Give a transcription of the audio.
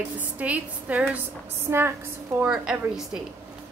The states, there's snacks for every state.